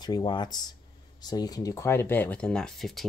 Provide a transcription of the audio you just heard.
3 watts. So you can do quite a bit within that 15.